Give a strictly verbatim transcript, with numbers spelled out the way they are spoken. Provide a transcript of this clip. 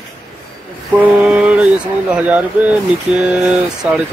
ऊपर ये समझ लो हज़ार रुपये, नीचे साढ़े।